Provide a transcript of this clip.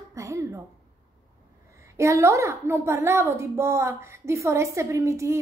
Cappello. E allora non parlavo di boa, di foreste primitive.